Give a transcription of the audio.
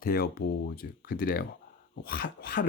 Their bows, 그들의 활을.